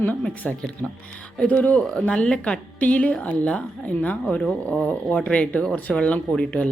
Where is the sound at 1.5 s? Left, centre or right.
Left.